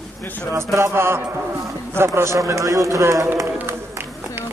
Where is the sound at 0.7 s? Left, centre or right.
Right.